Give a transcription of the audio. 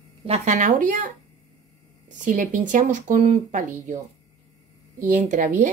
La zanahoria, si le pinchamos con un palillo y entra bien,